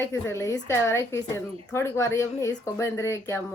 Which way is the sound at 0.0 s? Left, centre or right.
Centre.